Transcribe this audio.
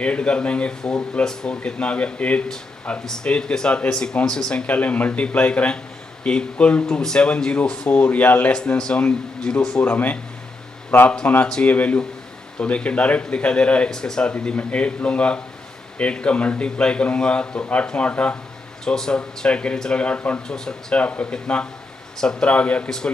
Add कर देंगे, 4 + 4 कितना आ गया 8। अब इस 8 के साथ ऐसी कौन सी संख्या लें, मल्टीप्लाई करें कि इक्वल टू 704 या लेस देन 704 हमें प्राप्त होना चाहिए वैल्यू। तो देखिए डायरेक्ट दिखाई दे रहा है, इसके साथ यदि मैं 8 लूँगा, 8 का मल्टीप्लाई करूँगा तो 8 8 64, 6 के चला गया, 8 8 64, 6 आपका कितना 17 आ गया। किसको?